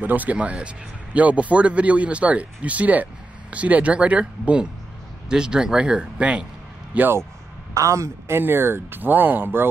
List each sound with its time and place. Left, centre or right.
0.0 s speech: right
7.7 s a man's voice: right
8.4 s speech: right